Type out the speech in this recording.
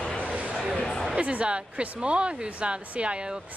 This is Chris Moore, who's the CIO of the